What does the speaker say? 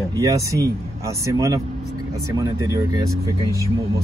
E assim, a semana anterior, que essa que foi que a gente mostrou.